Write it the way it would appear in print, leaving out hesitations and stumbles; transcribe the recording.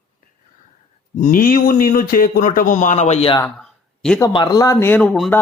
నీవు నిన్ను చేకునటము మానవయ్యా, ఇక మరలా నేను.